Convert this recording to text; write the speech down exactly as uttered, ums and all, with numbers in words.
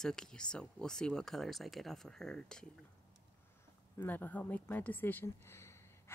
Silky, so we'll see what colors I get off of her too. And that'll help make my decision.